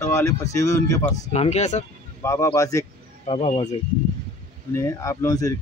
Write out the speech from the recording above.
वाले फंसे हुए उनके पास। नाम क्या है सर? बाबा बाजिक। बाबा बाजिक। उन्हें आप लोगों से।